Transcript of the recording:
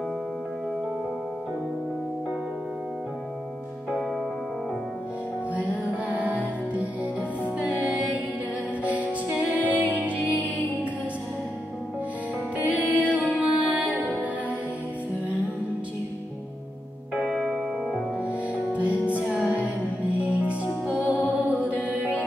Well, I've been afraid of changing, 'cause I built my life around you. But time makes you bolder.